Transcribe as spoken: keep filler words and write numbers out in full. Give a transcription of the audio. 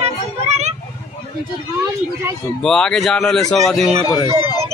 आगे जा रहे सब आदमी वहाँ पर है।